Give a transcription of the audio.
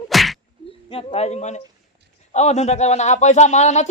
તારી મને આવા ધંધા કરવાના, આ પૈસા મારા નથી.